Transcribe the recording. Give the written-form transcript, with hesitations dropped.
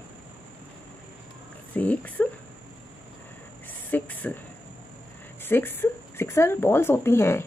6 6 6 sixer balls होती हैं।